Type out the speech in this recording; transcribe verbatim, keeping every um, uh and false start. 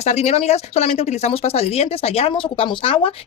Gastar dinero, amigas, solamente utilizamos pasta de dientes, tallamos, ocupamos agua.